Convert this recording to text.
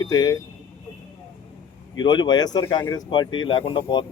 అయితే ఈరోజు వైఎస్ఆర్ కాంగ్రెస్ పార్టీ లేకుండా పోతుంది.